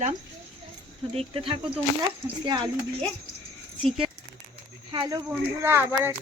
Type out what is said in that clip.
তো দেখতে থাকো তোমরা আজকে আলু দিয়ে চিকেন। হ্যালো বন্ধুরা, আবার।